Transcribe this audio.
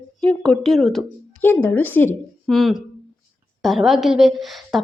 ನೀವು ಕೊಟ್ಟಿರೋದು ಎಂದಳು ಸಿರಿ. ಹ್ಞೂ, ಪರವಾಗಿಲ್ವೇ.